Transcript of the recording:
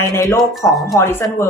ในโลกของ Horizon World.